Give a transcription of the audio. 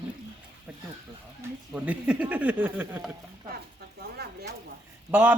ปลาดุกเหรอ บนนี้ บอ